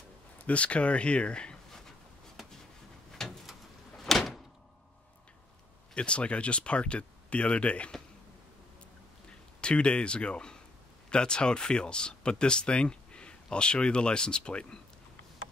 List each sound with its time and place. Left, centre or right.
0.5 s speech: left
3.1 s a sound: centre
4.0 s door: centre
5.9 s speech: left
9.6 s speech: centre